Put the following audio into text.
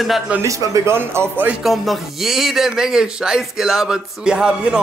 Hat noch nicht mal begonnen. Auf euch kommt noch jede Menge Scheißgelaber zu. Wir haben hier noch